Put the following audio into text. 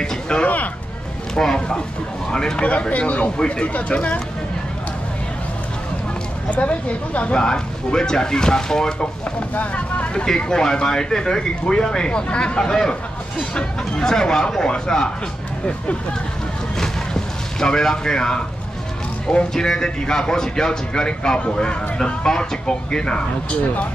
一刀，我好讲，按呢买较袂讲浪费第二刀。来，有欲食猪跤骨的讲，你加过来嘛，下底都已经开啊呢。大哥，你在玩我是吧？十个人去啊！我讲真的，这猪跤骨是了钱甲恁交陪啊，2包1公斤啊。